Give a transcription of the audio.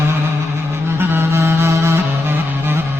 (no speech)